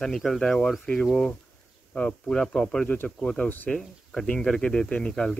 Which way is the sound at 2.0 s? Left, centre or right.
Centre.